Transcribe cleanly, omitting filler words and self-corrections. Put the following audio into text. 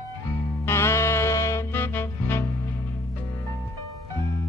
(no speech)